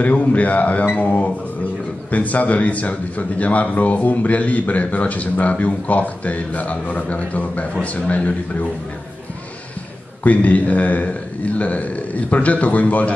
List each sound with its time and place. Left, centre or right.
0.0 s a man's voice: left
10.2 s a man's voice: left